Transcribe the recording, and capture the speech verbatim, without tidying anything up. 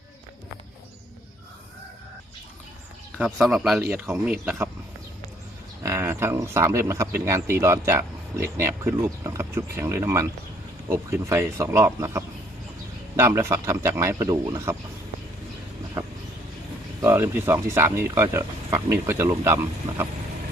ครับสำหรับรายละเอียดของมีดนะครับ ทั้งสามเล่มนะครับ เป็นงานตีร้อนจากเหล็กแหนบขึ้นรูปนะครับ ชุบแข็งด้วยน้ำมัน อบขึ้นไฟสองรอบนะครับ ด้ามและฝักทำจากไม้ประดู่นะครับ นะครับ ก็เล่มที่สองที่สามนี้ก็จะฝักมีดก็จะลมดำนะครับ